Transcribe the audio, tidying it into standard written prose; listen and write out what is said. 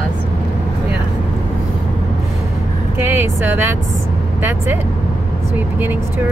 Yeah. Okay, so that's it. Sweet Beginnings Tour.